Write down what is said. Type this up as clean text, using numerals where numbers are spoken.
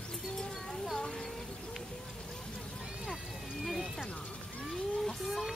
みんなで来たの？